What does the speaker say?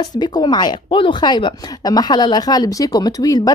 بكم معايا. قولوا خايبة لما حل الله غالب جيكم طويل.